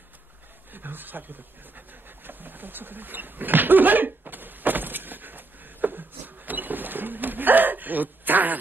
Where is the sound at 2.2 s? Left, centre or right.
Right.